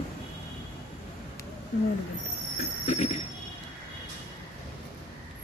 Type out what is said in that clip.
ನೋಡ್ಬೋದು.